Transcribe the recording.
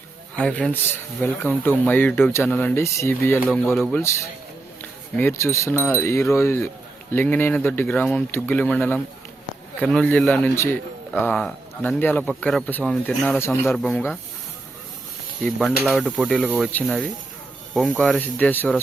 Hi friends, welcome to my YouTube channel అండి, CBL Ongole bulls. మీరు చూస్తున్న ఈరోజు లింగినేనిదొడ్డి గ్రామం, తుగ్గలి మండలం, కర్నూలు జిల్లా నుంచి నంద్యాల పక్కరప్ప స్వామి తిరునాళ్ళ సందర్భంగా ఈ బండలాగుడు పోటీలకు వచ్చినవి. ఓంకార సిద్ధేశ్వర.